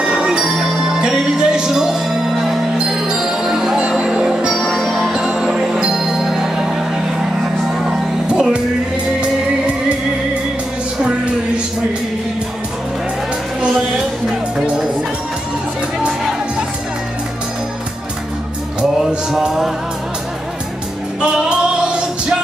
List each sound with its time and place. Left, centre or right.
0.0 s music: centre
3.8 s music: right
4.6 s music: centre
5.1 s music: centre
7.8 s music: centre
11.0 s music: right
18.8 s music: centre
21.5 s music: centre